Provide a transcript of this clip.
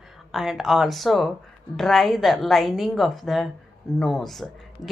and also dry the lining of the nose.